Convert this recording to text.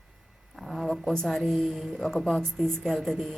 ఒక్కోసారి ఒక బాక్స్ తీసుకెళ్తుంది.